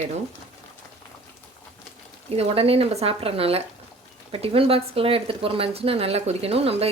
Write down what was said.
ஆகிடும். இது உடனே நம்ம சாப்பிட்றதுனால இப்போ டிஃபன் பாக்ஸ்க்கெல்லாம் எடுத்துகிட்டு போகிற மாதிரி இருந்துச்சுன்னா நல்லா கொதிக்கணும். நம்ம.